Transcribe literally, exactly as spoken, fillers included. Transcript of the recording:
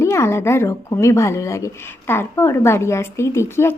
আলাদা রকমই ভালো লাগে। তারপর বাড়ি আসতেই দেখি এক।